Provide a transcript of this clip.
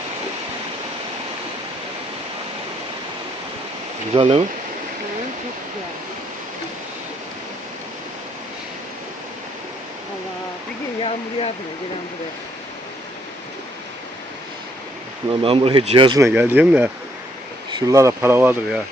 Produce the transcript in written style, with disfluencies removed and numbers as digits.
Güzel değil mi? Hı, çok güzel. Allah, bir gün yağmur yağdı mı gelen buraya. Lan ben buraya cihazına geleceğim de şuralarda para vardır ya.